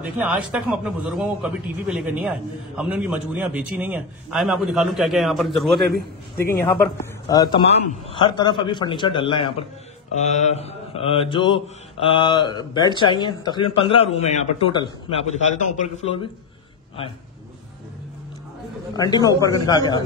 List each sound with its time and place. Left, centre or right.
0.2 s a man's voice: centre
10.1 s mantra: left
12.0 s speech: centre
18.9 s speech: centre